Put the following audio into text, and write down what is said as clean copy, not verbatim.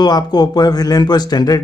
तो आपको Oppo F11 Pro Standard।